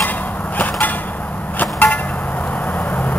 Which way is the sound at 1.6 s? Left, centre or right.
Left.